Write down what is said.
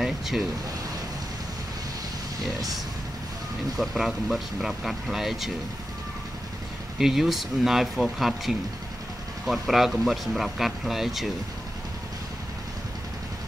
ឈើ Yes នេះគាត់ប្រើកាំបិតសម្រាប់កាត់ផ្លែឈើ។ He used knife for cutting. គាត់ប្រើកាំបិតសម្រាប់កាត់ផ្លែឈើ។